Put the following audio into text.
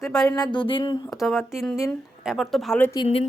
পারি না, দুদিন অথবা 3 দিন, এবার তো ভালোই 3 দিন।